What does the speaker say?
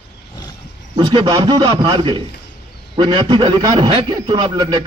उसके बावजूद आप हार गए। कोई नैतिक अधिकार है क्या चुनाव लड़ने का?